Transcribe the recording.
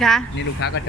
คะ นี่ลูกค้าก็จะ